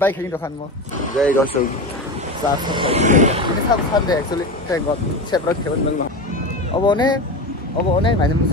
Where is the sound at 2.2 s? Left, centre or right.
Centre.